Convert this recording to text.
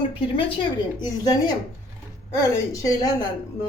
Prime çevireyim, izleneyim. Öyle şeylerle.